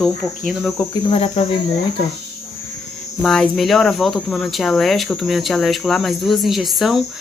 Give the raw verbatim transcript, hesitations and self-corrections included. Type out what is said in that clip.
Um pouquinho no meu corpo que não vai dar pra ver muito, ó. Mas melhora, volta tomando antialérgico. Eu tomei antialérgico lá, mais duas injeções.